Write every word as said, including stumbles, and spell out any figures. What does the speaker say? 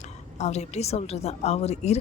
அவர் எப்படி சொல்கிறது, அவர்.